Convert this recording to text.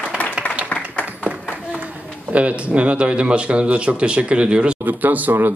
Evet, Mehmet Aydın Başkanımıza çok teşekkür ediyoruz. Olduktan sonra.